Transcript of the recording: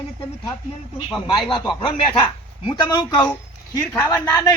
તમે થાપ મેલો તો પણ મારી વાત વાપરો ને મેઠા, હું તમે શું કહું, ખીર ખાવા ના નહીં.